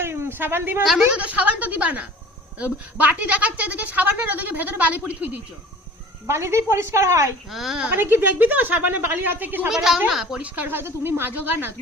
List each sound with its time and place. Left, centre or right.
0.0 s a sound: right
1.1 s speech: centre
6.2 s a woman's voice: right
7.5 s a woman's voice: centre
7.9 s speech: right
9.6 s a woman's voice: centre
10.4 s speech: right